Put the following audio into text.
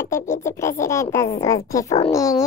Deputy President was performing.